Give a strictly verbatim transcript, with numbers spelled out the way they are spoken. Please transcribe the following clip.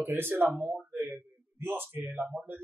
Que es el amor de, de Dios, que el amor de